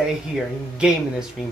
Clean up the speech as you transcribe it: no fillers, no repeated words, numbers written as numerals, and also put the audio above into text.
Here in Game Industry.